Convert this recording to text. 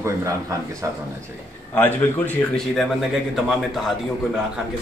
को इमरान खान के साथ होना चाहिए। आज बिल्कुल शेख रशीद अहमद ने कहा कि तमाम इत्तेहादियों को इमरान खान के।